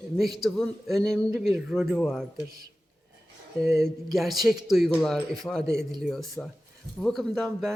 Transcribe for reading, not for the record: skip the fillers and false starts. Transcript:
Mektubun önemli bir rolü vardır. Gerçek duygular ifade ediliyorsa. Bu bakımdan ben